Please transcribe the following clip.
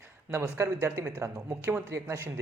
नमस्कार विद्यार्थी मित्रांनो, मुख्यमंत्री एकनाथ शिंदे.